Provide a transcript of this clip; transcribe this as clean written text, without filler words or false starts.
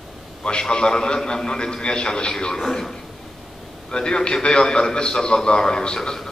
Başkalarını memnun etmeye çalışıyorlar. Ve diyor ki Peygamberimiz sallallahu aleyhi ve sellem.